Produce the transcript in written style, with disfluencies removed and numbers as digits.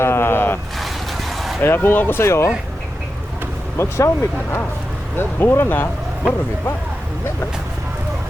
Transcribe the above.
Kaya kung ako sa'yo, mag-Xiaomi ka na. Mura na, marumi pa.